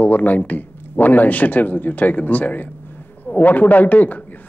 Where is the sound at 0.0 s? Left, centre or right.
Left.